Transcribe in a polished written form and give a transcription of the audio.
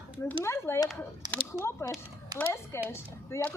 Не змерзла, як хлопаєш, плескаєш, то якось.